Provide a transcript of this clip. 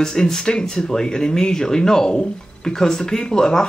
Instinctively and immediately no, because the people that have